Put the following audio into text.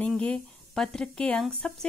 पत्र के अंक सबसे।